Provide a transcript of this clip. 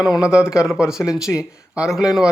ఉన్నతాధికారులు పరిశీలించి అర్హులైన వారి.